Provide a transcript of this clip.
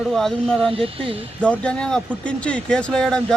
అది ఉన్నారు అని చెప్పి దౌర్జన్యంగా పుట్టించి కేసులు వేయడం.